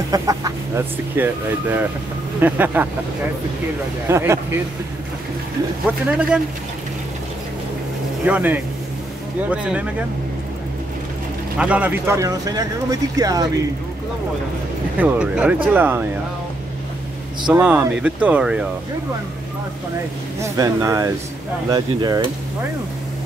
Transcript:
That's the kit right there. That's the kid right there. Hey, kid. What's your name again? Your name. What's your name again? Madonna Vittorio, non sai neanche come ti chiami. Cosa vuoi da me? Vittorio, Salami. Salami, Vittorio. Good one. Nice one, eh? Sven Nys, legendary. How are you?